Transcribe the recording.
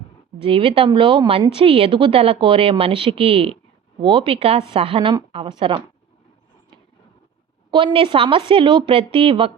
జీవితంలో మంచి ఎదుగుదల కోరే మనిషికి ఓపిక, సహనం అవసరం. కొన్ని సమస్యలు ప్రతి